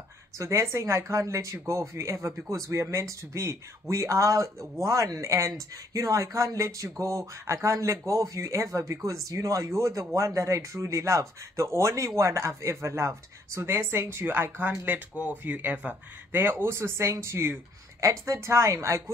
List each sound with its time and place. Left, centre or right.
0.4 s speech: right
14.7 s speech: centre; by 17.6 s right
18.0 s speech: right